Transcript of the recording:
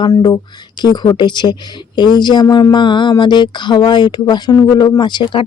কাণ্ড কি ঘটেছে। এই যে আমার মা আমাদের খাওয়া এঁঠো বাসনগুলো মাছের কাঁটা।